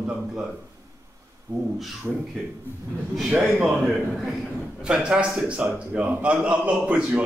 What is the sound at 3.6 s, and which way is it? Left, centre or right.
A man's voice, centre.